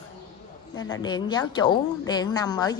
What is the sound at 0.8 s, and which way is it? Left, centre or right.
A woman's voice, centre.